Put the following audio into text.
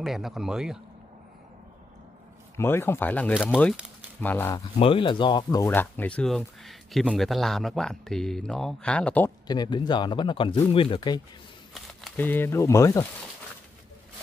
Đèn nó còn mới. Mới không phải là người ta mới, mà là mới là do đồ đạc ngày xưa khi mà người ta làm đó các bạn thì nó khá là tốt, cho nên đến giờ nó vẫn còn giữ nguyên được cái độ mới thôi.